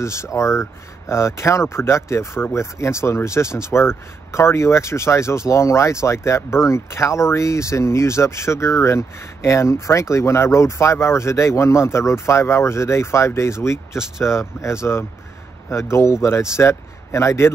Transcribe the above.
Are counterproductive with insulin resistance, where cardio exercise, those long rides like that, burn calories and use up sugar. And frankly, when I rode 5 hours a day, 1 month, I rode 5 hours a day, 5 days a week, just as a goal that I'd set. And I did.